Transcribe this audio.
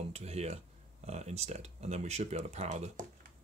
Onto here instead, and then we should be able to power the